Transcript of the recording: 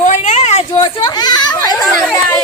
જોઈને આ જો છો.